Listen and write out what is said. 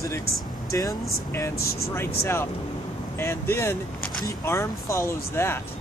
It extends and strikes out. And then the arm follows that.